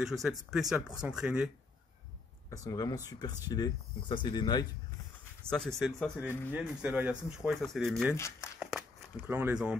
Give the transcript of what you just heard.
Des chaussettes spéciales pour s'entraîner. Elles sont vraiment super stylées. Donc ça, c'est des Nike. Ça, c'est les miennes ou celles à Yacine, je crois, et ça, c'est les miennes. Donc là, on les a en